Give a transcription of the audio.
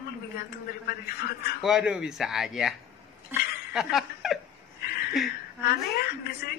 Lebih ganteng daripada di foto. Waduh, bisa aja. Aneh ya, biasanya.